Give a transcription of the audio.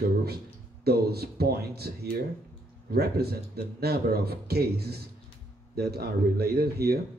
Curves, those points here represent the number of cases that are related here.